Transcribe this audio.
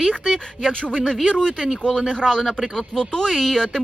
Бігти, якщо ви не віруєте, ніколи не грали, наприклад, в лото, і тим.